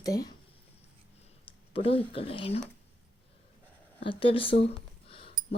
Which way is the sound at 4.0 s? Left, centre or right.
Left.